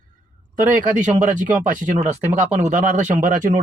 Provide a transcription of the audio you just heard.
तर एखादी 100ची किंवा 500ची नोट असते. मग आपण उदाहरणार्थ 100ची नोट.